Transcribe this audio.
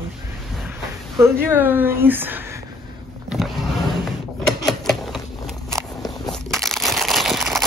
Close your eyes.